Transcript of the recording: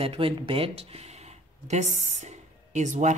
That went bad. This is what